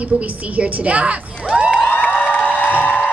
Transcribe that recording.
People we see here today. Yes!